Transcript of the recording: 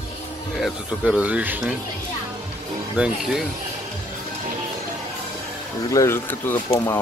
Ето тук различни дънки. Изглеждат като за по-малки.